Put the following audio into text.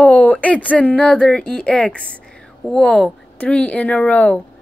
Oh, it's another EX. Whoa, 3 in a row.